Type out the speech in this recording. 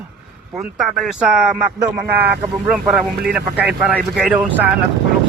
Punta tayo sa McDo, mga kabrumbrum, para bumili ng pagkain para ibigay doon sa natutulog.